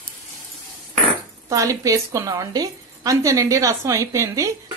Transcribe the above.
తాలింపు వేసుకున్నామండి. అంతేనండి, రసం అయిపోయింది.